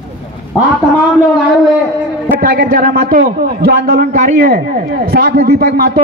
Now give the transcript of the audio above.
आप तमाम लोग आए हुए टाइगर जयराम महतो जो आंदोलनकारी है, साथ में दीपक महतो।